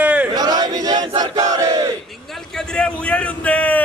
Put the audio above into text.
പിണറായി വിജയൻ സർക്കാരേ, നിങ്ങൾക്കെതിരെ ഉയരുന്നേ.